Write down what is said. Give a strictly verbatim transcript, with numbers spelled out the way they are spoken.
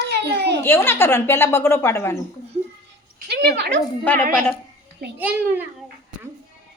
એવું ના કરવાનું, પેલા બગડો પાડવાનું. પાડો પાડો.